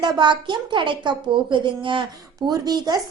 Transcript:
பாக்கியம் கிடைக்க போகுதுங்க. பூர்வீக